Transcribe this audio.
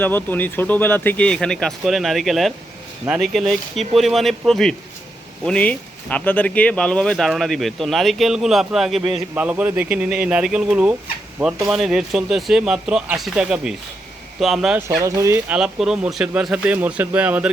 যাবৎ উনি ছোটোবেলা থেকে এখানে কাজ করে। নারিকেলে কি পরিমাণে প্রফিট উনি আপনাদেরকে ভালোভাবে ধারণা দিবে। তো নারিকেলগুলো আপনারা আগে বেশ ভালো করে দেখে নিন। এই নারিকেলগুলো বর্তমানে রেট চলতেছে মাত্র 80 টাকা পিস। তো আমরা সরাসরি আলাপ করবো মোর্শেদ ভাইয়ের সাথে। মোর্শেদ ভাই আমাদের।